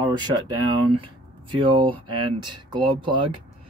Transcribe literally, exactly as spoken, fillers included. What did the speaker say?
Auto shutdown, fuel and glow plug.